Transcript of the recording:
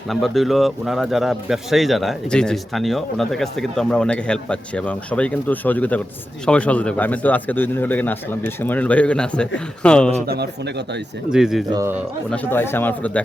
Number 2 হলো ওনারা যারা ব্যবসায়ী যারা এখানে স্থানীয়, ওনাদের কাছ থেকে কিন্তু আমরা অনেক হেল্প পাচ্ছি এবং সবাই কিন্তু সহযোগিতা করতেছে। সবাই সহযোগিতা করতেছে। আমি তো আজকে 2 দিন হলো এখানে আসলাম, বিশেষ করে মনিল ভাই ওখানে আছে, ওনার সাথে আমার ফোনে কথা হয়েছে। জি জি জি তো ওনার সাথে আইসে আমার ফোনে দেখা।